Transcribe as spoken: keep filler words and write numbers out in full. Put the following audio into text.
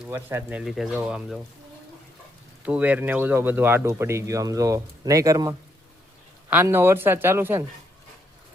વરસાદને લીધે જો આમ જો તુવેર ને એવું જો બધું આડું પડી ગયું આમ જો નહીં કર્મ. આનનો વરસાદ ચાલુ છે ને.